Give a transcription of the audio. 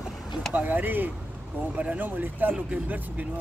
Los pagaré como para no molestar lo que el verso que no.